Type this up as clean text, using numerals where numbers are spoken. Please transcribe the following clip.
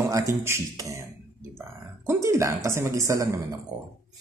Ang ating chicken, di ba? Kunti lang kasi mag-isa lang naman ako.